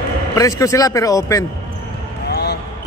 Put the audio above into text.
Presko sila pero open.